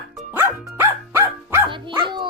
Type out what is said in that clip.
Love you.